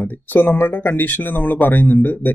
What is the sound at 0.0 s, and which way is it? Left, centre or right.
Speech, left.